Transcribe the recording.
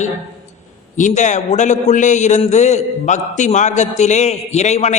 இந்த உடலுக்குள்ளே இருந்து பக்தி மார்க்கத்திலே இறைவனை